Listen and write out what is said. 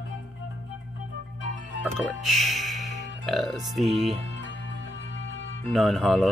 Arcowitch as the non-holo.